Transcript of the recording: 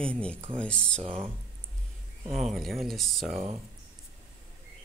Nico, olha só. Olha, olha só.